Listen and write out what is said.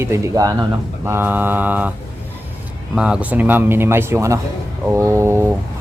Dito hindi gaano, no? Gusto ni ma'am minimize yung ano o.